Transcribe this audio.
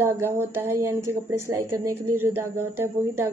धागा होता है, यानी कि कपड़े सिलाई करने के लिए जो धागा होता है वही धागा।